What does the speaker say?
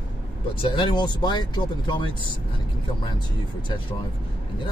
But if anyone wants to buy it, drop in the comments and it can come round to you for a test drive. And you